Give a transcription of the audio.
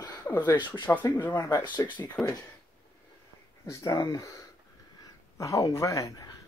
Of this, which I think was around about 60 quid, has done the whole van.